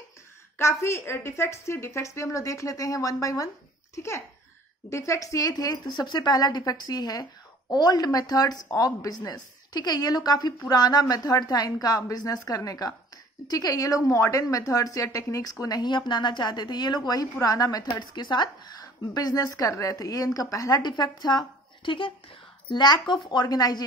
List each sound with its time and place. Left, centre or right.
0.6 s a woman's voice: left
15.6 s a woman's voice: left
20.8 s speech: left
22.7 s speech: left
23.4 s a woman's voice: left